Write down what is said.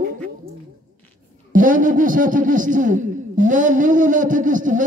ለንጉሠ ትዕግስት፣ ለልዑለ ትዕግስት።